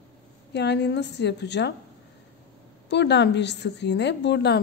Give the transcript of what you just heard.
Yani nasıl yapacağım? Buradan bir sık iğne, buradan.